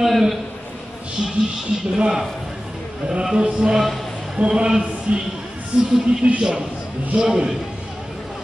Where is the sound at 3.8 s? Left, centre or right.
Centre.